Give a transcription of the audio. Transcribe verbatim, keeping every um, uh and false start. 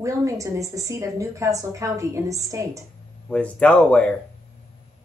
Wilmington is the seat of New Castle County in this state. What is Delaware?